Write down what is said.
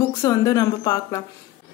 Books வந்து நம்ம பார்க்கலாம்.